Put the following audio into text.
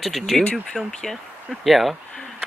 YouTube filmpje. Yeah.